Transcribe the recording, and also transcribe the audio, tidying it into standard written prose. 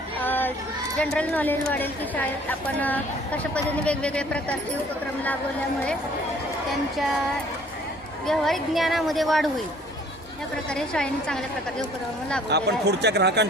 General knowledge वाढेल की शाळेत आपण कशा पद्धतीने वेगवेगळ्या प्रकारचे उपक्रम राबवल्यामुळे त्यांच्या व्यावहारिक ज्ञानामध्ये वाढ होईल. या प्रकारे शाळेने चांगल्या प्रकारचे उपक्रम राबवले आहेत. आपण पुढच्या ग्राहकांच्या.